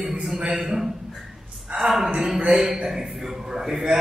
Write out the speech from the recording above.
Porque es un break, ¿no? Ah, porque tiene un break. Qué feo, qué fea.